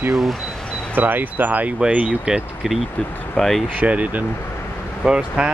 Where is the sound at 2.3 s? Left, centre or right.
Centre.